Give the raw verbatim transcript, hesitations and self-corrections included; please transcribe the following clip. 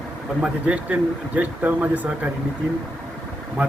पण माझे ज्येष्ठ ज्येष्ठ माझे सहकारी नितीन.